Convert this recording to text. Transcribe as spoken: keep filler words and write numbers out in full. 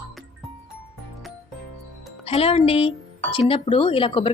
Hello అండి, చిన్నప్పుడు ఇలా కొబ్బరి.